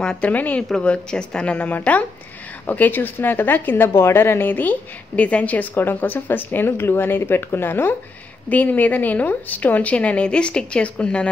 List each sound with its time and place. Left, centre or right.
0.2 s a woman's voice: left
0.8 s a woman's voice: centre